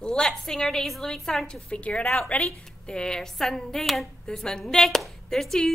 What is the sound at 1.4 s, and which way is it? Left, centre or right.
A woman's voice, centre.